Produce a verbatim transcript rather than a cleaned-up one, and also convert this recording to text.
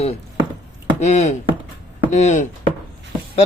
Mm. Mm.